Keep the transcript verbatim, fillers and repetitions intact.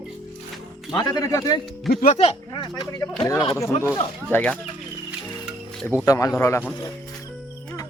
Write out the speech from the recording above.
মাছ আছে নাকি আছে? বিট্টু আছে। দেখো কত সুন্দর জায়গা। এই পুকুরটা মাছ ধরা হলো এখন।